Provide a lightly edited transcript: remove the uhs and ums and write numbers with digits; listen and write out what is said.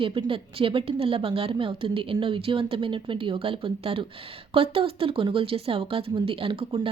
చేపట్టిందల్లా బంగారమే అవుతుంది. ఎన్నో విజయవంతమైనటువంటి యోగాలు పొందుతారు. కొత్త వస్తువులు కొనుగోలు చేసే అవకాశం ఉంది. అనుకోకుండా.